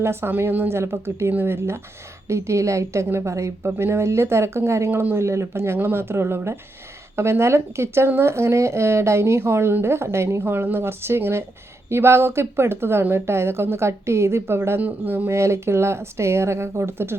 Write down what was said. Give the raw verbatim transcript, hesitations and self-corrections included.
സമയമൊന്നും ചിലപ്പോൾ കിട്ടിയെന്ന് വരില്ല. ഡീറ്റെയിൽ ആയിട്ട് അങ്ങനെ പറയും. ഇപ്പം പിന്നെ വലിയ തിരക്കും കാര്യങ്ങളൊന്നും ഇല്ലല്ലോ, ഇപ്പം ഞങ്ങൾ മാത്രമേ ഉള്ളൂ ഇവിടെ. അപ്പോൾ എന്തായാലും കിച്ചണിൽ നിന്ന് അങ്ങനെ ഡൈനിങ് ഹാളുണ്ട്. ഡൈനിങ് ഹാളിൽ നിന്ന് കുറച്ച് ഇങ്ങനെ ഈ ഭാഗമൊക്കെ ഇപ്പോൾ എടുത്തതാണ് കേട്ടോ. ഇതൊക്കെ ഒന്ന് കട്ട് ചെയ്ത് ഇപ്പോൾ ഇവിടെ മേലേക്കുള്ള സ്റ്റെയറൊക്കെ കൊടുത്തിട്ടുണ്ട്.